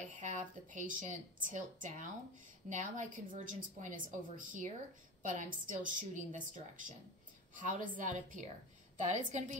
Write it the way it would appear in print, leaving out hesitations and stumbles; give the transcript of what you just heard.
I have the patient tilt down, now my convergence point is over here, but I'm still shooting this direction. How does that appear? That is going to be